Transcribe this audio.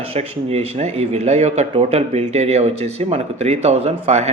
Construction చేసిన ఈ villa యొక్క total built area వచ్చేసి మనకు 3500.